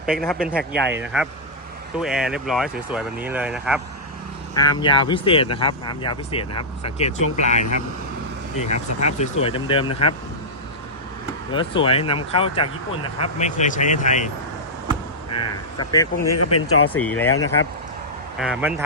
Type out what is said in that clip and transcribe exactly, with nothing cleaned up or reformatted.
เปคนะครับเป็นแท็กใหญ่นะครับ ตู้แอร์เรียบร้อยสวยๆแบบนี้เลยนะครับ อาร์มยาวพิเศษนะครับ อาร์มยาวพิเศษนะครับ สังเกตช่วงปลายนะครับ นี่ครับสภาพสวยๆเดิมๆนะครับ รถสวยนำเข้าจากญี่ปุ่นนะครับ ไม่เคยใช้ในไทย อ่าสเปคพวกนี้ก็เป็นจอสีแล้วนะครับ อ่าบรร